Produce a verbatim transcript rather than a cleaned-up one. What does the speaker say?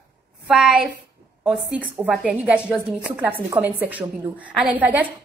five or six over ten, you guys should just give me two claps in the comment section below. And then if I get